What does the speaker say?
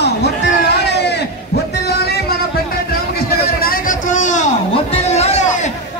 వర్ధిల్లాలి, వర్ధిల్లాలి మన పెండ్రెడ్డి రామకృష్ణ గారి నాయకత్వం వర్ధిల్లాలి.